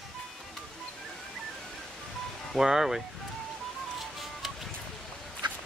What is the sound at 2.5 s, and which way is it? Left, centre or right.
Speech, centre.